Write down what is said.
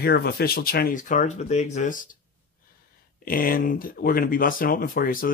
Hear of official Chinese cards, but they exist. And we're going to be busting them open for you. So